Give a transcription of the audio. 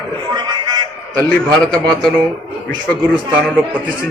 తల్లి భారతమాతను విశ్వగురు స్థానంలో ప్రతిష్ఠించారు.